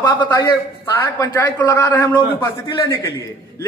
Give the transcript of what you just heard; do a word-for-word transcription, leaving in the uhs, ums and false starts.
आप बताइए, सहायक पंचायत को लगा रहे हैं हम लोग उपस्थिति लेने के लिए।